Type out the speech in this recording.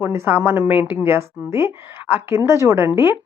కొన్ని సామాను మెయింటైన్ చేస్తుంది. ఆ కింద చూడండి.